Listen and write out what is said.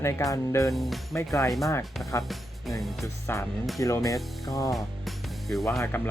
ในการเดินไม่ไกลมากนะครับ 1.3 กิโลเมตร ก็ ถือว่ากำลัง